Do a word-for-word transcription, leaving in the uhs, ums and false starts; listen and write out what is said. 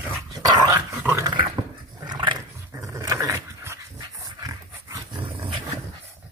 (no speech)